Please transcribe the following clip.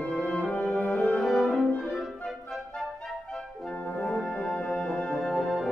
(no speech)